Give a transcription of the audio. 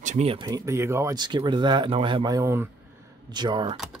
Tamiya paint. There you go. I just get rid of that, and now I have my own jar.